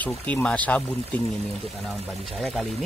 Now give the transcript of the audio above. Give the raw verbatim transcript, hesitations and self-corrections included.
Memasuki masa bunting ini untuk tanaman padi saya kali ini.